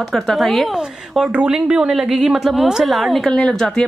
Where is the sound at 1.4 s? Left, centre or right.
Centre.